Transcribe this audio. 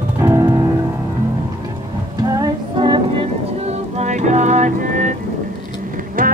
I step into my garden.